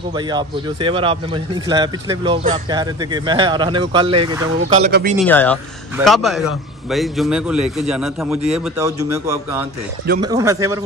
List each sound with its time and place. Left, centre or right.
0.1 s a man's voice: centre
5.2 s a man's voice: centre